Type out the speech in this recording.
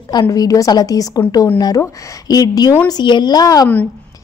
And videos అలా తీసుకుంటూ ఉన్నారు. ఈ డ్యూన్స్ ఎలా